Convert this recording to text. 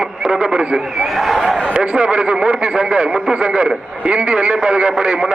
ரொக்க பரிசு. எக்ஸ்ட்ரா பரிசு மூர்த்தி சங்கர், முத்து சங்கர், இந்திய எல்லை பாதுகாப்படை முன்னாள்.